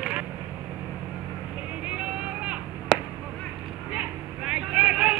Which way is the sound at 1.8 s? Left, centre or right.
Centre.